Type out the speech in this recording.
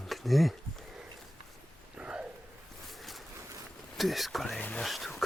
Piękny. Tu jest kolejna sztuka.